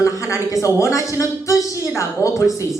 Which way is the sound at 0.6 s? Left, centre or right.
Left.